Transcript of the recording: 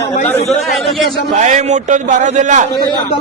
ಕೈ ಮುಟ್ಟೋದು ಬರೋದಿಲ್ಲ.